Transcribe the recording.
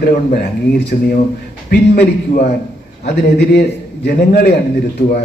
Government അംഗീകരിച്ച നിയമം പിൻവലിക്കുവാൻ, അതിനെതിരെ ജനങ്ങളെ അണിനിരത്തുവാൻ.